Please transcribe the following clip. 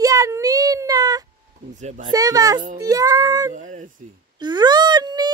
Nina, Com Sebastião. Sebastián. Agora sim. Ronnie.